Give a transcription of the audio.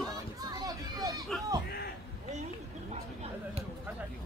나가니까.